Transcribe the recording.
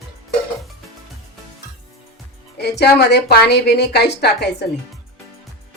याच्यामध्ये पाणी बिणी काहीच टाकायचं नाही.